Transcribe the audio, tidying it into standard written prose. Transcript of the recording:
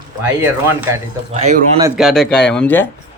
ભાઈએ રોન કાઢી, તો ભાઈ રોન જ કાઢે કાયમ, સમજે?